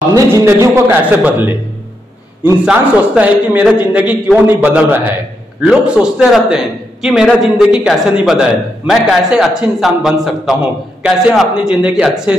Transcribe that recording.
अपनी जिंदगी को कैसे बदले? इंसान सोचता है कि मेरा जिंदगी क्यों नहीं बदल रहा है। लोग सोचते रहते हैं कि मेरा जिंदगी कैसे नहीं बदले, मैं कैसे अच्छे इंसान बन सकता हूँ, कैसे मैं अपनी जिंदगी अच्छे।